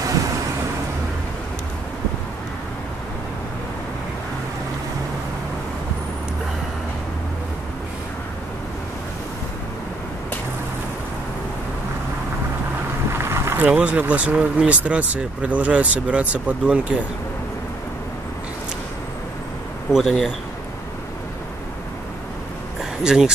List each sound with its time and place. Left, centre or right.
13.2 s boat: right
13.6 s speech: right
19.9 s speech: centre
23.0 s speech: centre